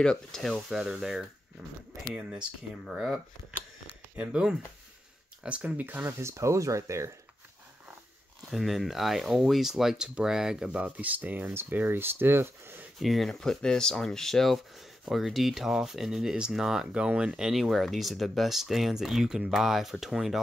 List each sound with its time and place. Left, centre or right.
0.0 s speech: centre
2.8 s speech: centre
4.2 s speech: centre
6.2 s speech: right
8.5 s speech: centre; by 12.8 s right
13.0 s speech: centre
17.5 s speech: centre